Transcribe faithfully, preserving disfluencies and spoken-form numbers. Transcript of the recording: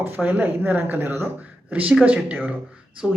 ಫೈವಲ್ಲಿ ಐದನೇ ರ್ಯಾಂಕಲ್ಲಿರೋದು ರಿಷಿಕಾ ಶೆಟ್ಟಿ ಅವರು. ಸೊ.